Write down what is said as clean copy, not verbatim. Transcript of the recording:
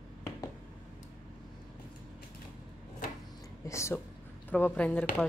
Adesso provo a prendere qualche.